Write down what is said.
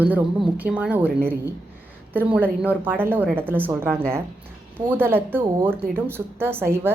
வந்து ரொம்ப முக்கியமான ஒரு நெறி. திருமூலர் இன்னொரு பாடலில் ஒரு இடத்துல சொல்கிறாங்க, பூதளத்து ஓர்ந்திடும் சுத்த சைவ.